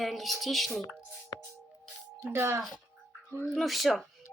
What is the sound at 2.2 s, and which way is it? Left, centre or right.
Speech, right.